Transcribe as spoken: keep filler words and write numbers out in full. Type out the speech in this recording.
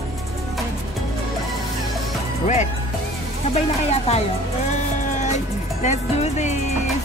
Red. Sabay na kaya tayo? Ay, let's do this!